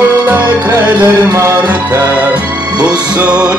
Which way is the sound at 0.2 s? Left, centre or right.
Right.